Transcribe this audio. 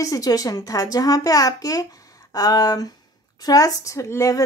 Situation था जहां पे आपके ट्रस्ट लेवल।